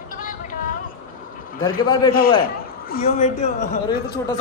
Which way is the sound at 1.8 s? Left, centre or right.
Centre.